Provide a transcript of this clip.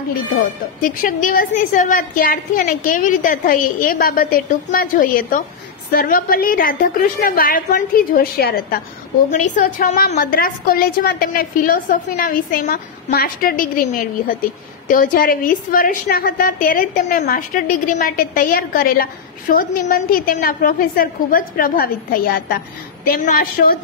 લીધો હતો. શિક્ષક દિવસની શરૂઆત ક્યારથી અને કેવી રીતે થઈ એ બાબતે ટૂંકમાં જોઈએ તો સર્વપલ્લી રાધાકૃષ્ણ બાળપણથી જ હોશિયાર હતા. 1906માં મદ્રાસ કોલેજમાં તેમણે ફિલોસોફીના વિષયમાં માસ્ટર ડિગ્રી મેળવી હતી. તેઓ જ્યારે 20 વર્ષના હતા ત્યારે જ તેમણે માસ્ટર ડિગ્રી માટે તૈયાર કરેલા શોધ નિબંધથી તેમના પ્રોફેસર ખૂબ જ પ્રભાવિત થયા હતા. તેમનો આ શોધ